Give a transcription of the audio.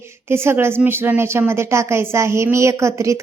ते सगळंच मिश्रण याच्यामध्ये टाकायचं आहे. मी एकत्रित.